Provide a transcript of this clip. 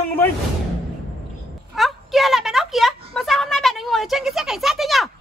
Của mình. Ơ, kia là bạn ốc kìa. Mà sao hôm nay bạn lại ngồi ở trên cái xe cảnh sát thế nhở?